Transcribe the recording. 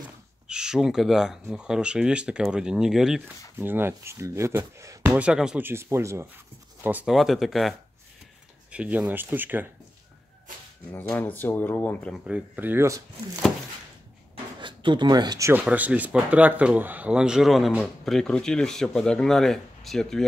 Шумка, да, ну хорошая вещь такая вроде, не горит, не знаю, что это. Но во всяком случае использую. Толстоватая такая офигенная штучка. Название целый рулон прям привез. Тут мы что, прошлись по трактору, лонжероны мы прикрутили, все подогнали, все отверстия.